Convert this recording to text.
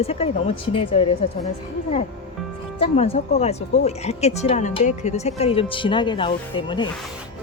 색깔이 너무 진해져요. 그래서 저는 살살 살짝만 섞어가지고 얇게 칠하는데 그래도 색깔이 좀 진하게 나오기 때문에.